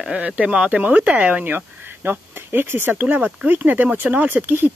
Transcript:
tema õde, on ju. Noh, ehk siis sealt tulevad kõik need emotsionaalsed kihid.